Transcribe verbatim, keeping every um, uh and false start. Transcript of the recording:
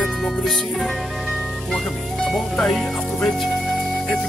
Não perecível, uma camisa, tá bom? Tá aí, aproveite. Entre